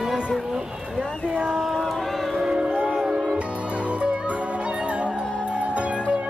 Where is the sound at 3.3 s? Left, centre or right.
Right.